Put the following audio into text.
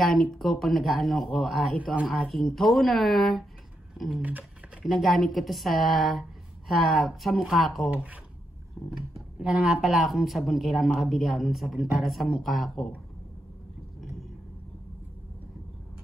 Gamit ko pag nag-aano ko, ito ang aking toner. Ginagamit ko to sa mukha ko. Wala na nga pala akong sabon, kailangan makabili ako ng sabon para sa mukha ko.